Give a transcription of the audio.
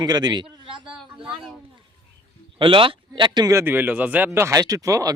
করে দিবি। হইলো, এক টিম করে দিবি। হইলো, যা যে হাইস্ট উঠবো।